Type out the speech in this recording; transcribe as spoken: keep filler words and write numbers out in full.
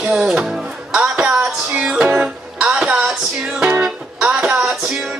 Yeah. I got you, I got you, I got you.